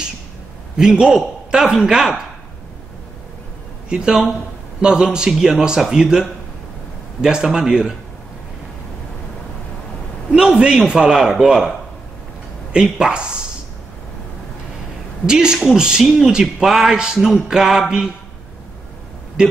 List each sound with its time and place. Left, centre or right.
0.7 s a man's voice: centre
3.9 s a man's voice: centre
10.3 s a man's voice: centre
12.7 s a man's voice: centre
15.2 s a man's voice: centre